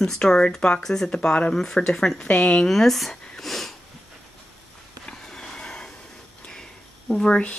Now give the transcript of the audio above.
Some storage boxes at the bottom for different things. Over